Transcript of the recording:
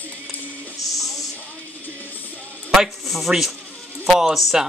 Spike Free Fall is sound.